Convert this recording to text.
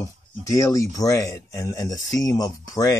Daily bread and the theme of bread.